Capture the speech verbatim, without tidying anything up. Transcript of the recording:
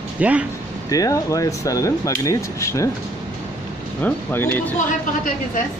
Ja? Der war jetzt da drin, magnetisch, ne? Ne? Magnetisch. Wo, wo hat er gesessen?